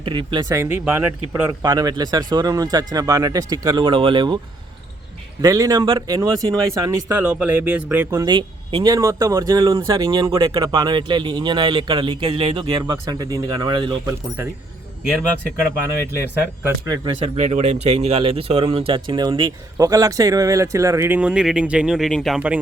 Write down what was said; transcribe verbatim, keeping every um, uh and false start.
Replace అయింది. బానట్కి ఇప్పటివరకు పాన పెట్టలేదు సార్. షోరూమ్ నుంచి వచ్చిన బానటే, స్టిక్కర్లు కూడా పోలేవు. ఢిల్లీ number, NOC, invoice అన్ని ఇస్తా. లోపల ఏబిఎస్ బ్రేక్ ఉంది. ఇంజన్ మొత్తం ఒరిజినల్ ఉంది సార్. ఇంజన్ కూడా ఎక్కడ పాన పెట్టలేదు. ఇంజన్ ఆయిల్ ఎక్కడ లీకేజ్ లేదు. గేర్ బాక్స్ అంటే దీన్ని కనబడది, లోపలికి ఉంటుంది. గేర్ బాక్స్ ఎక్కడ పాన పెట్టలేరు sir. Clutch plate, pressure plate కూడా ఏం చేంజ్ కాలేదు. షోరూమ్ నుంచి వచ్చిందే ఉంది. ఒక లక్ష ఇరవై వేల చిల్లర రీడింగ్ ఉంది. Reading genuine, reading tampering.